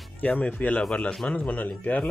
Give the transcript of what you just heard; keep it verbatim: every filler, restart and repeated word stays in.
Ya me fui a lavar las manos, bueno, a limpiarlas.